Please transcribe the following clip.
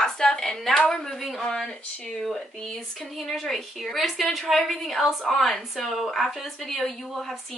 Stuff. And now we're moving on to these containers right here. We're just gonna try everything else on. So after this video, you will have seen